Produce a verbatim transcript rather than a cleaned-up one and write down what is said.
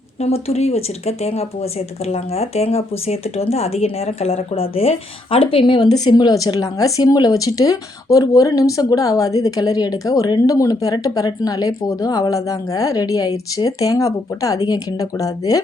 நம்ம துருவி வச்சுருக்க தேங்காய் பூவை சேர்த்துக்கிறலாங்க. தேங்காய் பூ சேர்த்துட்டு வந்து அதிக நேரம் கிளறக்கூடாது. அடுப்பையுமே வந்து சிம்மில் வச்சிடலாங்க. சிம்மில் வச்சுட்டு ஒரு ஒரு நிமிஷம் கூட ஆகாது இது கிளறி எடுக்க. ஒரு ரெண்டு மூணு பெரட்டு பெரட்டுனாலே போதும், அவ்வளோதாங்க, ரெடி ஆயிடுச்சு. தேங்காய் பூ போட்டு அதிகம் கிண்டக்கூடாது.